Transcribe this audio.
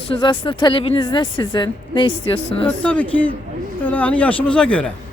Aslında talebiniz ne sizin? Ne istiyorsunuz? Ya tabii ki öyle hani yaşımıza göre.